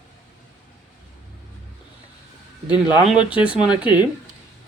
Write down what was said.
దీని లాంగ్ వచ్చేసి మనకి